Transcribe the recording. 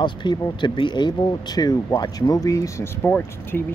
Allows people to be able to watch movies and sports, TV.